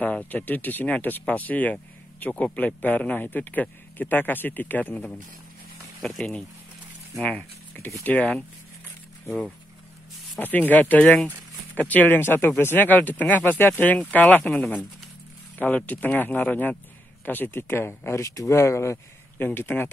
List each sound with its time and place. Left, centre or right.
0.0 s speech: left
4.9 s speech: left
7.2 s speech: left
10.4 s speech: left
12.2 s speech: left
15.5 s speech: left
18.2 s speech: left
19.3 s speech: left